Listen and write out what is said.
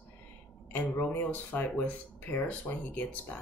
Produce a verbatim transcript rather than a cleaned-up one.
and Romeo's fight with Paris when he gets back.